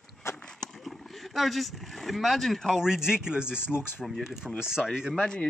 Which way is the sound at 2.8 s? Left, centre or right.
Centre.